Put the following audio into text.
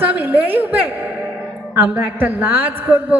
সব এলেই হবে। আমরা একটা লাজ করব।